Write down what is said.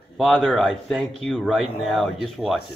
Father, I thank you right now. Just watch it.